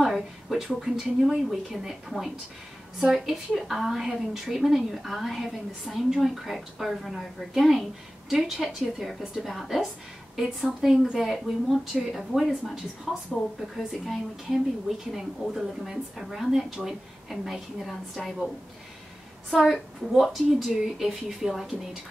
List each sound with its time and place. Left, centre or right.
0.0 s a woman's voice: centre
19.5 s a woman's voice: centre